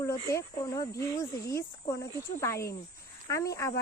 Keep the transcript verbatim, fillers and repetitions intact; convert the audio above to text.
গুলোতে কোনো views, rich কোনো কিছু বাড়েনি। আমি আবার।